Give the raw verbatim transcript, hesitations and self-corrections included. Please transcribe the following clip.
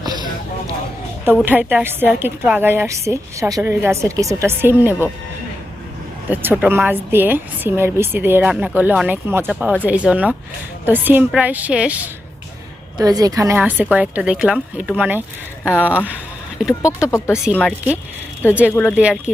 তো উঠাইতে আসছি আর কি, একটু আগাই আসছি। শাশুড়ির গাছের কিছুটা সিম নেব। তো ছোট মাছ দিয়ে সিমের বিচি দিয়ে রান্না করলে অনেক মজা পাওয়া যায় এই জন্য। তো সিম প্রায় শেষ। তো এই যে এখানে আছে কয়েকটা দেখলাম, একটু মানে একটু পোক্ত পোক্ত সিম আর কি। তো যেগুলো দিয়ে আর কি।